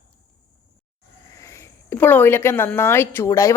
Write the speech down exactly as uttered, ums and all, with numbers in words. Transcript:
ഇപ്പോൾ ഓയിലൊക്കെ നന്നായി ചൂടായി.